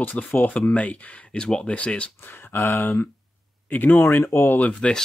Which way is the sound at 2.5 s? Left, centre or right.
Left.